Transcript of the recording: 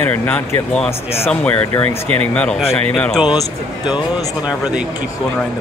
Not get lost somewhere during scanning metal, shiny metal. It does whenever they keep going around the